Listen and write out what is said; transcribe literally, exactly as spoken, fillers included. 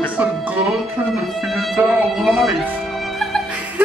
It's a girl trying to figure out life.